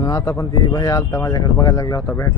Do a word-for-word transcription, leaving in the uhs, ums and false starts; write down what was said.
आता पण ती भैया आलता माझ्याकडे, बघायला लागला होता, भेटला.